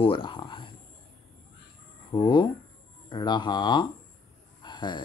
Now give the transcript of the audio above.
हो रहा है, हो रहा है।